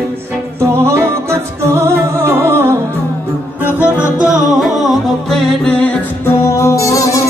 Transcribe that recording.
Το καυτόν, αχ, να το πενευτώ.